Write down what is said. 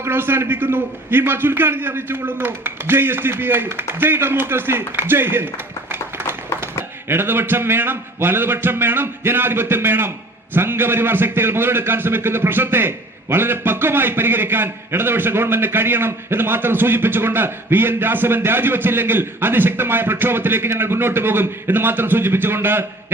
അവസാനിപ്പിക്കുന്നു. ഈ മാർച്ച് ഉദ്ഘാടനം അറിയിച്ചുകൊള്ളുന്നു. ജയ് SDPI, ജയ് ഡെമോക്രസി, ജയ് ഹിന്ദ്. ഇടതുപക്ഷം വേണം, വലതുപക്ഷം വേണം, ജനാധിപത്യം വേണം. സംഘപരിവാർ ശക്തികൾ മുതലെടുക്കാൻ ശ്രമിക്കുന്ന പ്രശ്നത്തെ വളരെ പക്വമായി പരിഹരിക്കാൻ ഇടതുപക്ഷ ഗവൺമെന്റിന് കഴിയണം എന്ന് മാത്രം സൂചിപ്പിച്ചുകൊണ്ട്, VN Raghavan രാജിവെച്ചില്ലെങ്കിൽ അതിശക്തമായ പ്രക്ഷോഭത്തിലേക്ക് ഞങ്ങൾ മുന്നോട്ട് പോകും എന്ന് മാത്രം സൂചിപ്പിച്ചുകൊണ്ട്.